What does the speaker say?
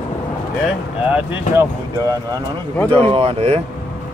Eh, hatichavhunza vanhu vanozopinda vakawanda, eh.